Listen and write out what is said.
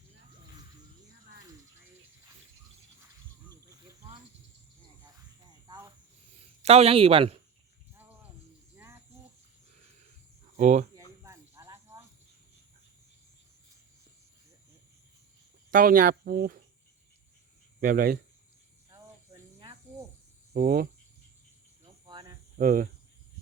เต้ายังอีกบัน โอ้ เต้ายาปู แบบไหน เต้าเพิ่นยาปู โอ้ หลวงพ่อนะ เออ